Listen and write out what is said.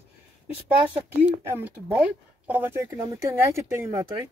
Espaço aqui é muito bom. Para você que não me conhece, tem uma 3.